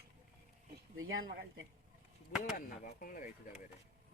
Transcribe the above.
ইয়ান মাখাইতে। বুঝা যার না বা, কম লাগাইছে যাবে রে।